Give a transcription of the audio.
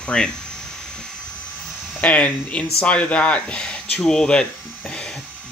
Print. And inside of that tool that